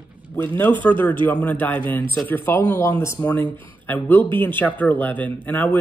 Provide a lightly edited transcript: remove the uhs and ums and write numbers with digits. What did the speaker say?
With no further ado, I'm going to dive in. So if you're following along this morning, I will be in chapter 11, and I